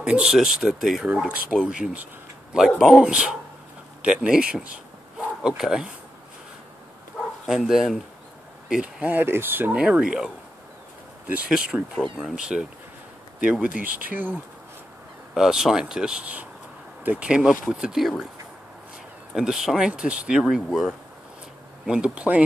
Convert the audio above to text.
Insist that they heard explosions like bombs, detonations. Okay. And then it had a scenario. This history program said there were these two scientists that came up with the theory. And the scientists' theory were when the plane